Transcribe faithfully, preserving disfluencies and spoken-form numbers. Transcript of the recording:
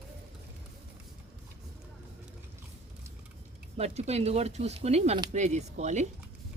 మర్చిపోయింది కూడా చూసుకుని మనం స్ప్రే చేసుకోవాలి.